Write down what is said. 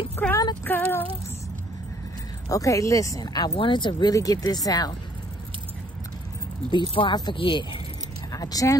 Chronicles. Okay, listen, I wanted to really get this out before I forget. I channeled.